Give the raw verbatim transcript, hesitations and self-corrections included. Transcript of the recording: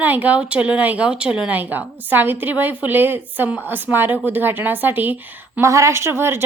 नायगाव, चलो नायगाव, चलो नायगाव. सावित्रीबाई फुले सम स्मारक उद्घाटनासाठी महाराष्ट्रभर.